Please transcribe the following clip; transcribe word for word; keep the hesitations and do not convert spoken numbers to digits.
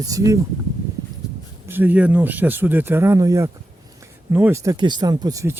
Цвів вже є, ну ще судити рано як. Ну, ось такий стан по цвіті.